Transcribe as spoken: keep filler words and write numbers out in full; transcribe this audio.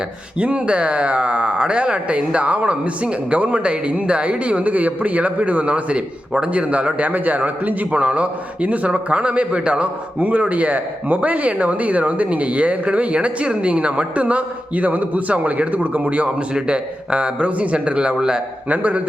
இந்த அடையாள அட்டை, இந்த ஆவணம், missing government ID, இந்த ஐடி வந்து எப்படி இழப்பீடு வந்தாலும் சரி, உடஞ்சிருந்தாலோ, டேமேஜ் ஆனாலும், கிழிஞ்சி போனாலோ, இன்னும் சொல்ல காணாமே போயிட்டாலும், உங்களுடைய மொபைல் எண்ணை வந்து இதில் வந்து நீங்கள் ஏற்கனவே இணைச்சிருந்தீங்கன்னா மட்டும்தான் இதை வந்து புதுசாக உங்களுக்கு எடுத்து கொடுக்க முடியும் அப்படின்னு சொல்லிட்டு ப்ரௌசிங் சென்டர்களில் உள்ள நண்பர்கள்.